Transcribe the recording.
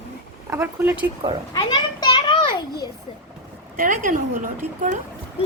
আবার খুলে ঠিক করো। আয়নাটা তেরা হয়ে গিয়েছে। তেরা কেন হলো? ঠিক করো।